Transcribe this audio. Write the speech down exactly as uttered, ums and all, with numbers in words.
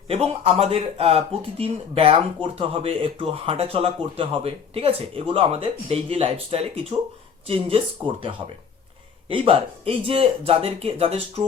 এবং আমাদের আহ, প্রতিদিন ব্যায়াম করতে হবে, একটু হাঁটাচলা করতে হবে, ঠিক আছে? এগুলো আমাদের ডেইলি লাইফস্টাইলে কিছু চেঞ্জেস করতে হবে। এইবার এই যে যাদেরকে যাদের স্ট্রোক।